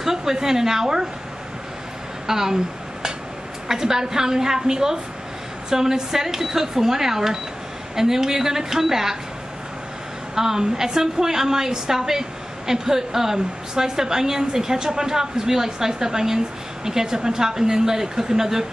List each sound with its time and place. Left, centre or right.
0.0 s a woman's voice: centre
2.2 s a sound: centre
3.6 s a woman's voice: centre
10.3 s a woman's voice: centre